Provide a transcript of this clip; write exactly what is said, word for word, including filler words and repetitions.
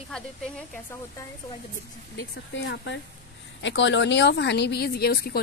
दिखा देते हैं कैसा होता है। तो गाइस देख सकते हैं यहाँ पर a colony of honey bees, ये उसकी।